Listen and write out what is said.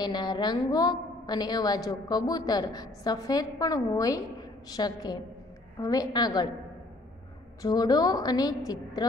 તેના રંગો અને અવાજો. કબૂતર સફેદ પણ હોઈ શકે. હવે આગળ, જોડો અને ચિત્ર.